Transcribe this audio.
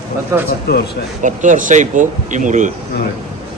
10 വർഷമായി. 10 വർഷമായി ഇപ്പോൾ ഈ മുറിവ്.